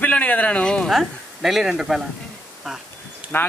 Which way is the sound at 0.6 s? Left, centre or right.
Centre.